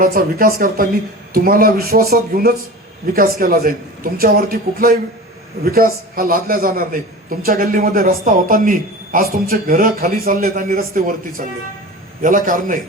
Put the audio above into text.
शहराचा विकास करताना तुम्हाला विश्वासात घेऊनच विकास केला जाईल. तुमच्यावरती कुठलाही विकास हा लादला जाणार नाही. तुमच्या गल्लीमध्ये रस्ता होताना आज तुमचे घरं खाली चाललेत आणि रस्ते वरती चालले, याला कारण आहे.